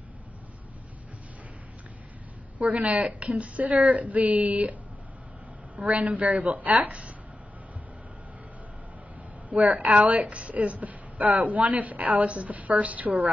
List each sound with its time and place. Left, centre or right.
2.6 s a woman's voice: right
5.8 s a woman's voice: right
9.5 s a woman's voice: centre
9.9 s a woman's voice: right